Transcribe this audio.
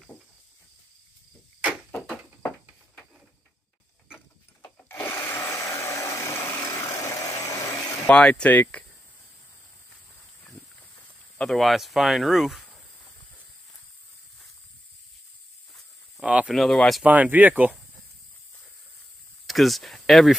Why take an otherwise fine roof off an otherwise fine vehicle? Because every